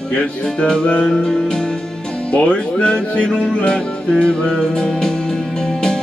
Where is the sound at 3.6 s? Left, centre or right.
Left.